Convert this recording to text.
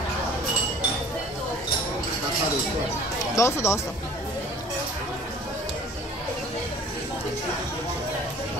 넣었어, 넣었어.